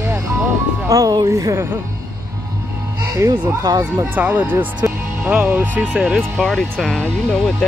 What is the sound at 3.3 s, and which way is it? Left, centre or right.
Speech, right.